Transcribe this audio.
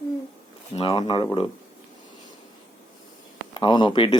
ఏమంటున్నాడు ఇప్పుడు? అవును, పీటీ.